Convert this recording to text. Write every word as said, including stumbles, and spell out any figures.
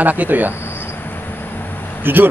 Anak itu ya? Jujur.